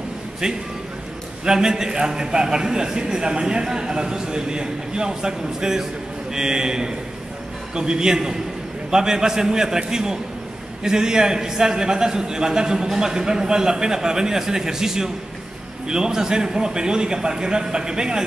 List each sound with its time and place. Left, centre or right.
1.4 s a man's voice: centre